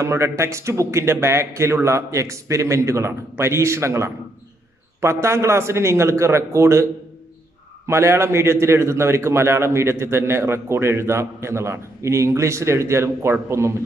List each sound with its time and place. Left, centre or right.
0.0 s a man's voice: right